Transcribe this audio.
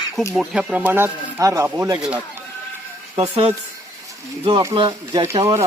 खूप मोठ्या प्रमाणात हा राबवला गेला. तसंच जो आपला ज्याच्यावर.